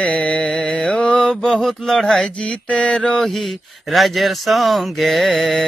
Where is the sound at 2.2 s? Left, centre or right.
Left.